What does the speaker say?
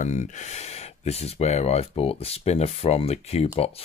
And this is where I've bought the spinner from, the Cubot